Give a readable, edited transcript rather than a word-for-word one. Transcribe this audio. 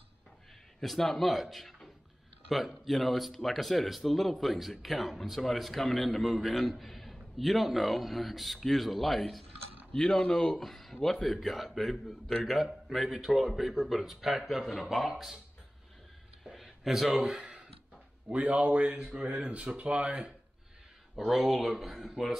It's not much, but you know, it's like I said, it's the little things that count. When somebody's coming in to move in, you don't know, excuse the light, you don't know what they've got. They've got maybe toilet paper, but it's packed up in a box. And so we always go ahead and supply a roll of what